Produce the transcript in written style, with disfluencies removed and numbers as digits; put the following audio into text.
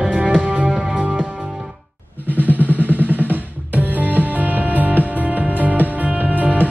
(no speech)